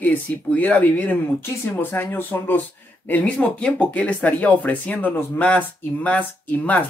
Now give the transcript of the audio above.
Que si pudiera vivir muchísimos años son el mismo tiempo que Él estaría ofreciéndonos más y más y más.